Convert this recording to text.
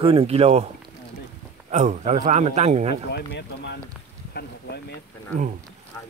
คือ1 กิโล เสาไฟฟ้ามันตั้งอย่างนั้น 600 เมตรประมาณ1,600 เมตร อืม